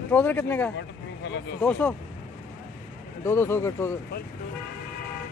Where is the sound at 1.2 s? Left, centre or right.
Left.